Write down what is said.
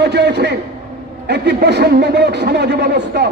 চেয়েছি একটি বৈষম্যমূলক সমাজ ব্যবস্থা।